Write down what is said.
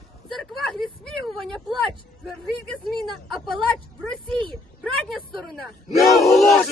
В церквах відспівування плач, верхівки зміна, а палач в Росії, братня сторона. Не оголошуй!